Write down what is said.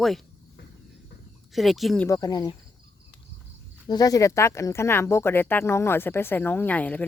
ย สิได้กินอยู่บ่คะแนนนี่ สงสัยสิได้ตักอันขนามบกก็ได้ตักน้องหน่อยใส่ไปใส่น้องใหญ่เลยพี่